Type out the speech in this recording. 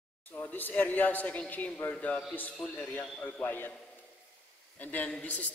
So this area, second chamber, the peaceful area or quiet. And then this is